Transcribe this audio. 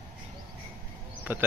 पता।